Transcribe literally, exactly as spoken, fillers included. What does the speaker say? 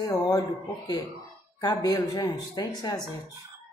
Óleo, porque cabelo, gente, tem que ser azeite.